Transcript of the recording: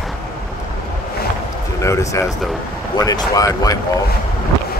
You'll notice has the 1-inch wide white wall.